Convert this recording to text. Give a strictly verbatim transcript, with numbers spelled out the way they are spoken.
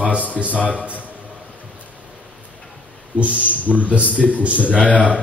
के साथ उस गुलदस्ते को सजाया।